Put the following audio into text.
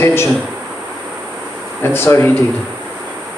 Attention. And so he did.